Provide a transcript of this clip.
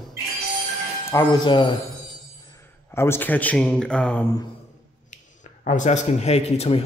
I was catching, I was asking, hey, can you tell me